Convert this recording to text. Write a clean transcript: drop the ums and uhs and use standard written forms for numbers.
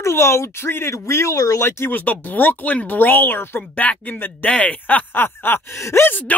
Wardlow treated Wheeler like he was the Brooklyn Brawler from back in the day. This